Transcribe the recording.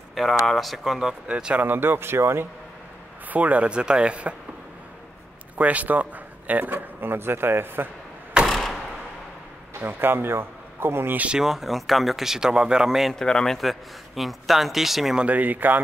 Era la seconda, c'erano due opzioni, Fuller e ZF. Questo è uno ZF, è un cambio comunissimo, è un cambio che si trova veramente veramente in tantissimi modelli di camion.